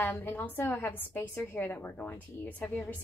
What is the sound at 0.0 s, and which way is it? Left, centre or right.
A woman's voice, left.